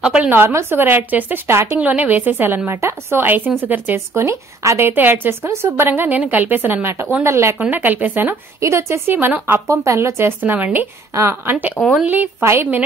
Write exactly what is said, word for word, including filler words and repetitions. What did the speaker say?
ఒకవేళ normal sugar add చేస్తే starting లోనే వేసేసేయాలన్నమాట. So icing sugar చేసుకుని అదైతే యాడ్ చేసుకుని శుభ్రంగా నేను కలిపేశాను అనమాట. ఉండలు లేకుండా కలిపేశాను. ఇది వచ్చేసి మనం అప్పం పెన్ లో చేస్తున్నామండి. అంటే only five minutes.